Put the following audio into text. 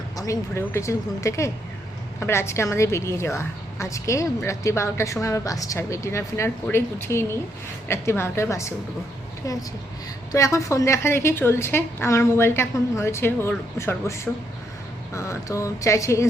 অনেক ভোরে উঠেছি ঘুম থেকে। আবার আজকে আমাদের বেরিয়ে যাওয়া, আজকে রাত্রি 12টার সময় আবার বাস ছাড়বে। ডিনার ফিনার করে গুছিয়ে নিয়ে রাত্রি 12টায় বাসে উঠবো, ঠিক আছে। তো এখন ফোন দেখা দেখি চলছে। আমার মোবাইলটা এখন হয়েছে ওর সর্বস্ব। তো চাইছে।